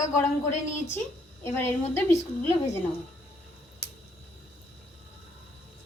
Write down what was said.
গরম করে নিয়েছি, এবার এর মধ্যে বিস্কুটগুলো ভেজে নেব।